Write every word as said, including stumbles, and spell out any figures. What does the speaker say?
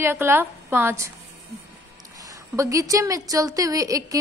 क्रियाकलाप पाँच, बगीचे में चलते हुए एक।